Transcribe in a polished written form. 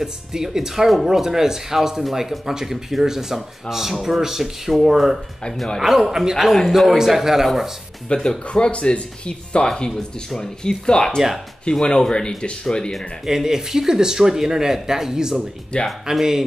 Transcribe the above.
It's the entire world's internet is housed in like a bunch of computers and some super secure. I have no idea. I don't know exactly how that works. But the crux is he thought he was destroying it. He thought he went over and he destroyed the internet. And if you could destroy the internet that easily, I mean,